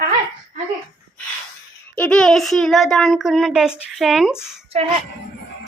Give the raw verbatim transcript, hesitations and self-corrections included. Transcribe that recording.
ఇది ఏసీలో దానికి ఉన్న డస్ట్ ఫ్రెండ్స్.